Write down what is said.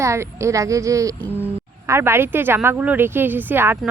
আর এর আগে যে আর বাড়িতে জামাগুলো রেখে এসেছি 8-9।